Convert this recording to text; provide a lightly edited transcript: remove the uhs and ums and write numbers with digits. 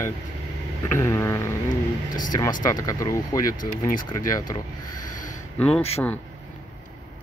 С термостата, который уходит вниз к радиатору. Ну, в общем,